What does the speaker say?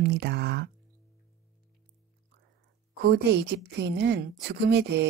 합니다. 고대 이집트인은 죽음에 대해